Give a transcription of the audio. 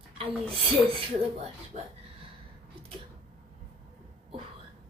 I use this for the blush, but let's go. Ooh.